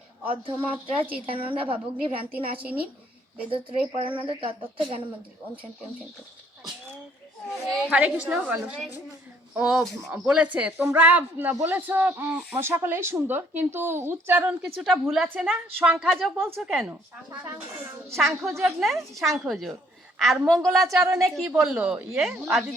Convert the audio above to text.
অর্ধমাত্রা চিদানন্দ ভাবগ্নি ভ্রান্তি নাশিনী বেদত্রয়ী পরানন্দ তত্ত্ব জ্ঞানমন্ত্রী। ওম শান্তি, ওম শান্তি। হরে কৃষ্ণ বলো। ও বলেছে, তোমরা বলেছো সকলেই সুন্দর, কিন্তু উচ্চারণ কিছুটা ভুল আছে না? সংখ্যাযোগ বলছো কেন? সাংখ্যযোগ না, সাংখ্যযোগ। আর মঙ্গলাচরণে কি বললো ইয়ে?